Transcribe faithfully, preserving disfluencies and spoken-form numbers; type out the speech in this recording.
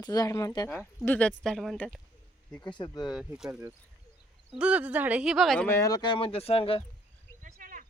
झाड म्हणतात. हा? दुधाचं झाड म्हणतात. हे कशात अं, हे करतात? दुधाचं झाड आहे, हे बघायचं. मामा, ह्याला काय म्हणतात सांगा.